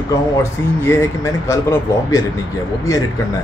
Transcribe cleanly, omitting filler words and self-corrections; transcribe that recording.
चुका हूँ और सीन ये है कि मैंने कल वाला व्लॉग भी एडिट नहीं किया, वो भी एडिट करना है।